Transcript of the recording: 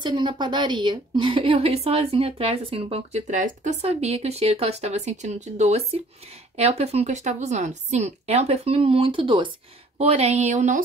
Ali na padaria. Eu ia sozinha atrás, assim, no banco de trás, porque eu sabia que o cheiro que ela estava sentindo de doce é o perfume que eu estava usando. Sim, é um perfume muito doce. Porém, eu não